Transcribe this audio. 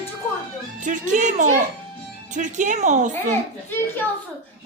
Koydum. Türkiye mi o? Türkiye mi olsun? Evet, Türkiye olsun.